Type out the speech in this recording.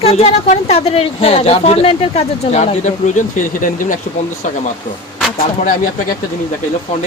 কাজ যারা করেন তাদের ফন্ডেন্টের কাজের জন্য যার যেটা প্রয়োজন সেটা নিতে পারেন 150 টাকা মাত্র। তারপরে আমি আপনাকে একটা জিনিস দেখাই, ফন্ডেন্ট।